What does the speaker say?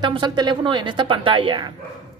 Estamos al teléfono en esta pantalla.